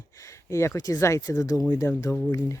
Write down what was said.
І як оті зайці додому йдемо довольні.